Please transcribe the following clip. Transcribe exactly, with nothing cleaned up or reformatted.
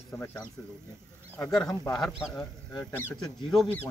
समय चांसेस होते हैं। अगर हम बाहर टेम्परेचर जीरो भी पहुँच।